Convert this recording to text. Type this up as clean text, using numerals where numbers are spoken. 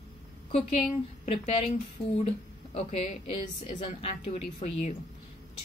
Cooking, preparing food, okay, is an activity for you.